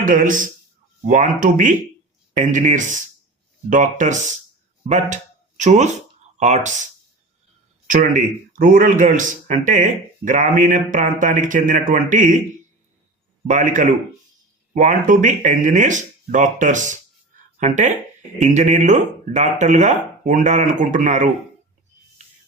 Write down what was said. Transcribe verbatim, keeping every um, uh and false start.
Girls want to be engineers, doctors, but choose arts. చూడండి, rural girls అంటే గ్రామీణ ప్రాంతానికి చెందినటువంటి బాలికలు, want to be engineers, doctors అంటే ఇంజనీర్లు, డాక్టర్లుగా ఉండాలనుకుంటున్నారు.